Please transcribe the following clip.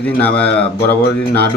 যদি না বরাবর যদি না।